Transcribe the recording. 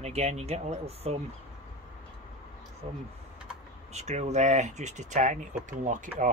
And again, you get a little thumb screw there just to tighten it up and lock it off.